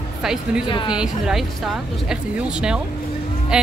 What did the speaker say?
5 minuten nog niet eens in de rij gestaan. Dat was echt heel snel. En